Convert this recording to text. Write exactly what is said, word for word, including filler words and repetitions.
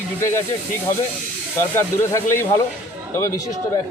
জুটে গেছে, ঠিক হবে। সরকার দূরে থাকলেই ভালো, তবে বিশিষ্ট ব্যক্তি।